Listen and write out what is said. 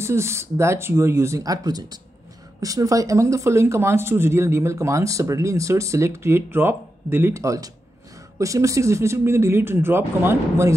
That you are using at present. Question number 5. Among the following commands, choose DDL and DML commands separately. Insert, select, create, drop, delete, alt. Question number 6. Difference between the delete and drop command. One.